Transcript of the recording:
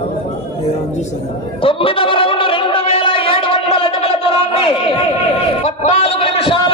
9వ round 2700 అడుగుల దూరాన్ని 14 నిమిషాలు.